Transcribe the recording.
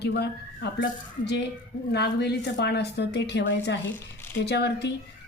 किंवा आपलं जे नागवेलीचं पान असतं ते ठेवायचं आहे. त्याच्यावरती.